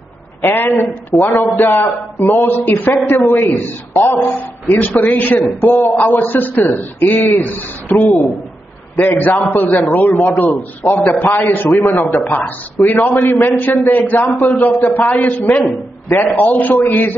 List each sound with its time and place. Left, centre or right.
0.4 s a man's voice: left